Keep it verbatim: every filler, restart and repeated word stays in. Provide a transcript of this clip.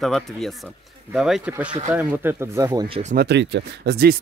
От веса. Давайте посчитаем вот этот загончик. Смотрите, здесь.